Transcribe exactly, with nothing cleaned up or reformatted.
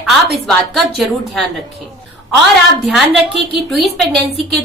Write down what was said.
आप इस बात का जरूर ध्यान रखें। और आप ध्यान रखें कि ट्विंस प्रेगनेंसी के।